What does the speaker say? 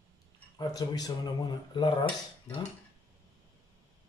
Ar trebui să rămână la ras, da?